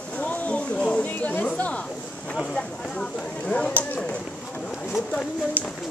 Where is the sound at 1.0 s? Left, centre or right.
Left.